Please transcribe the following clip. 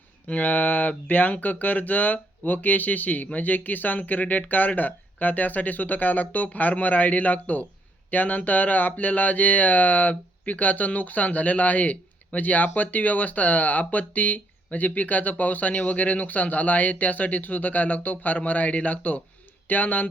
Bank कर्ज व KCC म्हणजे किसान क्रेडिट कार्ड का, त्यासाठी सुद्धा काय लागतो? फार्मर ID लागतो. त्यानंतर आपल्याला जे पिकाचं नुकसान झालेलं आहे, म्हणजे आपत्ती व्यवस्था, आपत्ती म्हणजे पिकाचं पावसाने वगैरे नुकसान झालं आहे, त्यासाठी सुद्धा काय लागतो? फार्मर ID लागतो. त्यानंतर.